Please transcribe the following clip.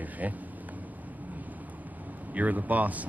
Eh? You're the boss.